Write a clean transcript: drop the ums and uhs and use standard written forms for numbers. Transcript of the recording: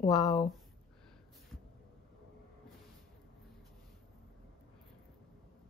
Wow.